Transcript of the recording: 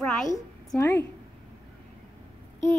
Right? Why?